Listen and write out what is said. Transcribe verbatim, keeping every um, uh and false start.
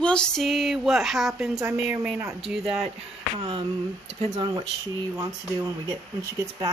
We'll see what happens. I may or may not do that. Um, depends on what she wants to do when we get when she gets back.